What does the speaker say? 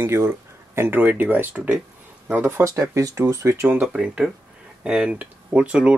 Your Android device today. Now the first step is to switch on the printer and also load.